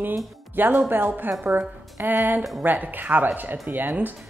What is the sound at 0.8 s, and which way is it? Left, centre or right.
A woman's voice, right.